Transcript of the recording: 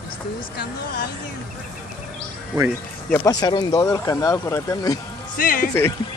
Estoy buscando a alguien. Güey, ya pasaron dos de los que andaba correteando. Sí. Sí.